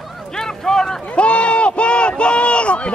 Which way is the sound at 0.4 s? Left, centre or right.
Centre.